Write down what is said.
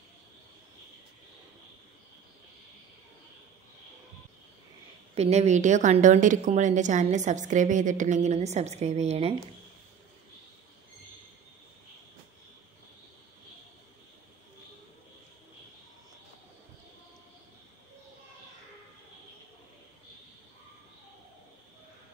പിന്നെ വീഡിയോ കണ്ടുകൊണ്ടിരിക്കുമ്പോൾ എന്റെ ചാനൽ സബ്സ്ക്രൈബ് ചെയ്തിട്ടില്ലെങ്കിൽ ഒന്ന് സബ്സ്ക്രൈബ് ചെയ്യണേ.